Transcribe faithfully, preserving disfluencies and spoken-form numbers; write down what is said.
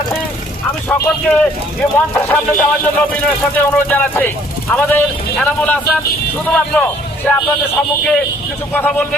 আমি সকলকে এই মঞ্চের সামনে যাওয়ার জন্য বিনয়ের সাথে অনুরোধ জানাচ্ছি। আমাদের এনামুল হাসান শুধুমাত্র সে আপনাদের সম্মুখে কিছু কথা বলবে।